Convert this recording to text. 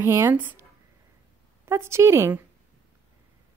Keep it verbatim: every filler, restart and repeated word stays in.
Hands? That's cheating.